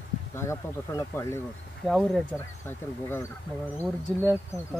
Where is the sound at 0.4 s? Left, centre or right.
Centre.